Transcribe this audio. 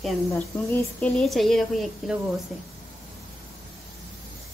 के अंदर, क्योंकि इसके लिए चाहिए देखो 1 किलो गोश्त है।